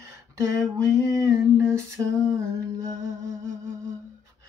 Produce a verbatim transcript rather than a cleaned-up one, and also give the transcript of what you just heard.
That when the sun love.